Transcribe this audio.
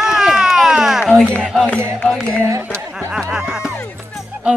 Oh yeah, oh yeah, oh yeah, oh yeah.